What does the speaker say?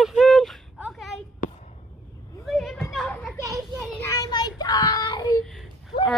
Okay. Leave a notification and I might die. All